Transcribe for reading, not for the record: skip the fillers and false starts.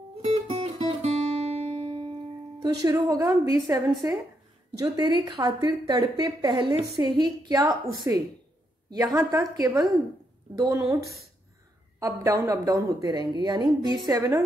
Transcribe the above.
तो शुरू होगा B7 से। जो तेरी खातिर तड़पे पहले से ही क्या उसे, यहां तक केवल दो notes up down up down होते रहेंगे, यानी B7 और